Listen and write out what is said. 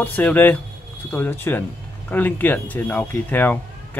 COD, chúng tôi sẽ chuyển các linh kiện trên Oukitel.